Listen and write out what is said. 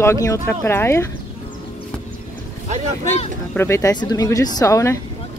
Logo em outra praia. Aproveitar esse domingo de sol, né?